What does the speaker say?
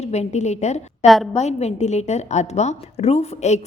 Ventilator, turbine ventilator ಅಥವಾ roof.